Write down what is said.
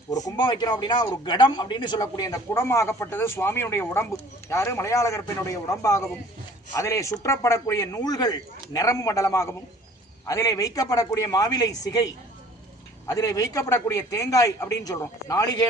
ஒரு கும்பம் வைக்கிறோம் அப்படின்னா ஒரு கடம் அப்படின்னு சொல்லக்கூடிய அந்த குடமாகப்பட்டது சுவாமியுடைய உடம்பு, யாரு மலையாள கருப்பனுடைய உடம்பாகவும், அதிலே சுற்றப்படக்கூடிய நூல்கள் நிரம்பு மண்டலமாகவும், அதிலே வைக்கப்படக்கூடிய மாவிலை சிகை, அதிலே வைக்கப்படக்கூடிய தேங்காய் அப்படின்னு சொல்றோம். நாளிகேர.